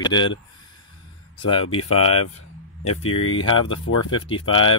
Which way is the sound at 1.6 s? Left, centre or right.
Left.